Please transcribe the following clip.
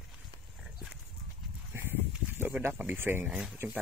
Đối với đất mà bị phèn này, chúng ta.